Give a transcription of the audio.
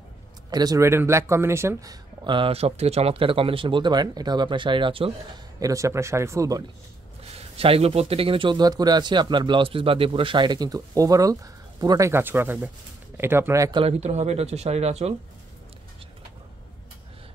এটা হচ্ছে red and black combination, সব থেকে চমৎকার একটা কম্বিনেশন বলতে পারেন। এটা হবে আপনার শাড়ির আঁচল, এটা হচ্ছে আপনার শাড়ির ফুল বডি। শাড়িগুলো প্রত্যেকটা কিন্তু 14 হাত করে আছে, আপনার ব্লাউজ পিস বাদ দিয়ে পুরো শাড়িটা কিন্তু ওভারঅল পুরোটাই কাজ করা থাকবে। এটা আপনার এক কালার ভিতরে হবে। এটা হচ্ছে শাড়ির আঁচল।